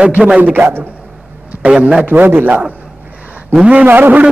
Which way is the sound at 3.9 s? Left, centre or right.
Right.